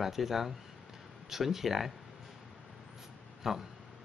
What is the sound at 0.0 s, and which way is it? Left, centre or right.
Speech, centre.